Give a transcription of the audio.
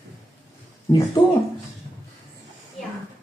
Ніхто?